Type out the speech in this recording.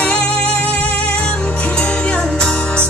Canyon.